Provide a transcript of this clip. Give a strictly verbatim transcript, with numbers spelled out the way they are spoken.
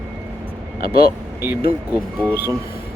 അപ്പോൾ ഇതും കുബൂസും.